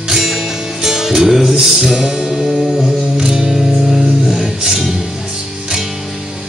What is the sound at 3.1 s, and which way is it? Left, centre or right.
Music, centre.